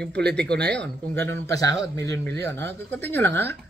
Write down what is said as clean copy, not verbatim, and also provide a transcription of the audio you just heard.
Yung politiko na yon, kung ganun ang pasahod, milyon-milyon. Ha? Continue lang ha.